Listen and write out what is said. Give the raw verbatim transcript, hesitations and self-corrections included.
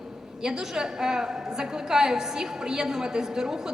Я дуже е, закликаю всіх приєднуватись до руху.